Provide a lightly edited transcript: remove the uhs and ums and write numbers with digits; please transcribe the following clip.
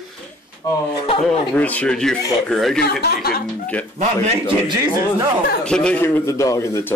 Oh, Richard, you fucker. Are you gonna get naked and get Not naked, Jesus, no. Get naked with the dog in the tub.